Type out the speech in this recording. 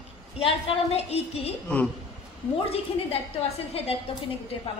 ইয়াৰ কাৰণে ই কি, মোৰ যিখিনি দায়িত্ব আছিল সেই দায়িত্বখিনি গোটেই পালন।